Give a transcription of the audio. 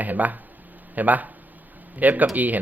เห็นปะเห็นปะ F กับ E เห็น